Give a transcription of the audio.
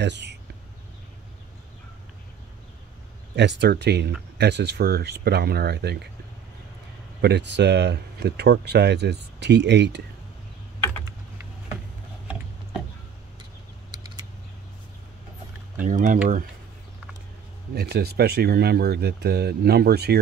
S13. S is for speedometer, I think. But it's the torque size is T8. And remember, it's especially remember that the numbers here.